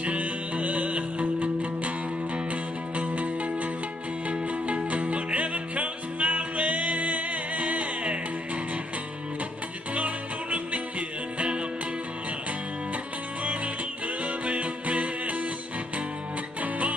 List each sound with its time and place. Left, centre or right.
0.0 s music: right
3.0 s music: right
9.9 s music: right
14.2 s music: right